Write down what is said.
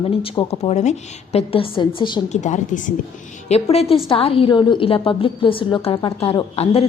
గమనించుకోకపోవడమే పెద్ద సెన్సేషన్కి దారితీసింది. ఎప్పుడైతే స్టార్ హీరోలు ఇలా పబ్లిక్ ప్లేసుల్లో కనపడతారో అందరి